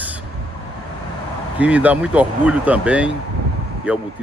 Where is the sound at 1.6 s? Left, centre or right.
Centre.